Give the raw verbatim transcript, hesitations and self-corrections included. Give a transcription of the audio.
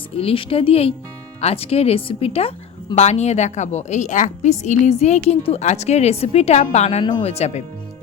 ইলিশটা দিয়েই আজকের রেসিপিটা বানিয়ে দেখাবো। এই এক পিস ইলিশ দিয়েই কিন্তু আজকের রেসিপিটা বানানো হয়ে যাবে।